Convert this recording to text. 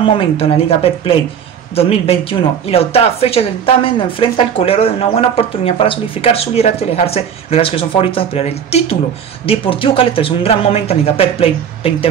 Momento en la Liga Betplay 2021 y la octava fecha del certamen enfrenta al colero de una buena oportunidad para solidificar su liderato y alejarse de los que son favoritos a pelear el título. Deportivo Cali es un gran momento en la Liga Betplay.